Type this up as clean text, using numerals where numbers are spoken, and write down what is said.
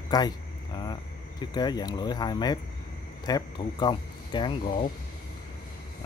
Cây. Đó, thiết kế dạng lưỡi 2 mét, thép thủ công, cán gỗ.